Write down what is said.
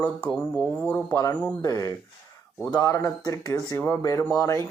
ஒவ்வொரு பலன் உண்டு. உதாரணத்திற்கு சிவபெருமானை.